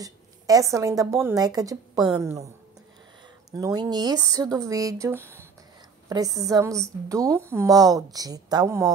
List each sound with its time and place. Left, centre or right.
0.0 s a woman's voice: centre
3.5 s a woman's voice: centre